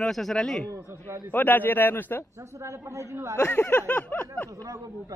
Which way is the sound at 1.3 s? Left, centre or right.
Left.